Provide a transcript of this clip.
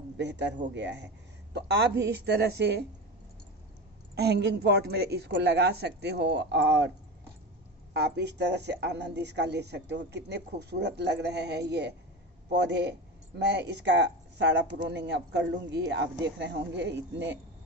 बेहतर हो गया है। तो आप भी इस तरह से हैंगिंग पॉट में इसको लगा सकते हो और आप इस तरह से आनंद इसका ले सकते हो। कितने खूबसूरत लग रहे हैं ये पौधे। मैं इसका सारा प्रूनिंग अब कर लूँगी। आप देख रहे होंगे इतने।